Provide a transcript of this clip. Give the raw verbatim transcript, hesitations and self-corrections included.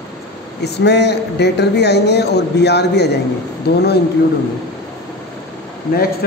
इसमें डेटर भी आएंगे और बी आर भी आ जाएंगे, दोनों इंक्लूड होंगे। नेक्स्ट।